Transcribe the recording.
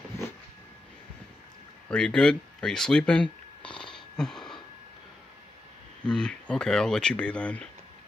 Are you good? Are you sleeping? Okay, I'll let you be then.